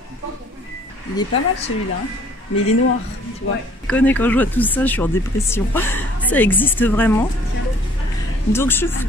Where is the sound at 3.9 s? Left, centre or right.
Centre.